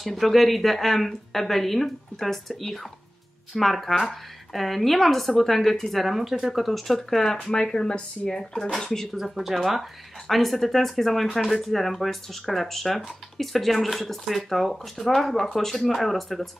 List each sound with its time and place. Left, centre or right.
0.1 s speech: centre
7.7 s speech: left
9.1 s speech: centre